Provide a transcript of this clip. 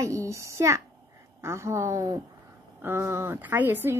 一下，然后，它也是。